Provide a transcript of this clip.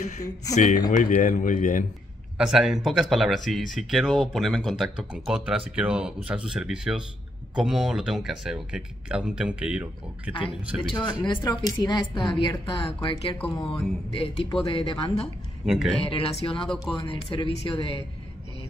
Sí, muy bien, muy bien. O sea, en pocas palabras, si quiero ponerme en contacto con Kotra, si quiero usar sus servicios, ¿cómo lo tengo que hacer? ¿O a dónde tengo que ir? ¿O qué tienen De hecho, nuestra oficina está abierta a cualquier como tipo de demanda relacionado con el servicio de